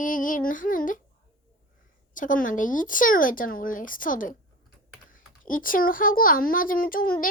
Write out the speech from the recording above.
얘기는 하는데? 잠깐만, 내 27로 했잖아, 원래 스터드. 27로 하고 안 맞으면 조금.